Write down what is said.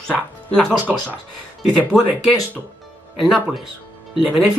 O sea, las dos cosas. Dice, puede que esto, el Nápoles, le beneficie.